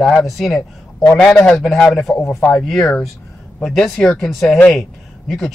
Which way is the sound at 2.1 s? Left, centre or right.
Left.